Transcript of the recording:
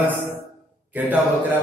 ઘેટા બકરા.